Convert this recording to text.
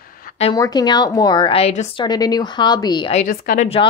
I'm working out more. I just started a new hobby. I just got a job.